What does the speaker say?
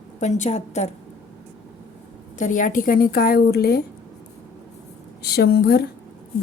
75. तर या ठिकाणी काय उरले? 100.